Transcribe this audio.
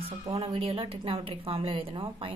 So போன வீடியோவில் trigonometric ஃபார்மில் எழுதணும்.